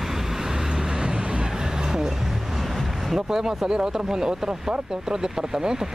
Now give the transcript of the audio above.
No podemos salir a otras partes, a otros departamentos.